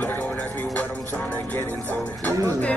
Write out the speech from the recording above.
They gon' ask me what I'm tryna get into. Okay.